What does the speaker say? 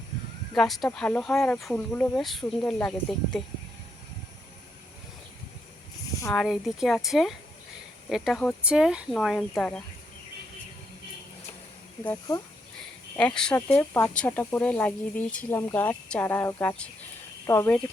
গাছটা ভালো হয় আর ফুলগুলো বেশ সুন্দর লাগে দেখতে। আর এইদিকে আছে, এটা হচ্ছে নয়নতারা। দেখো একসাথে 5-6টা করে লাগিয়ে দিয়েছিলাম গাছ, চারা গাছ টবের।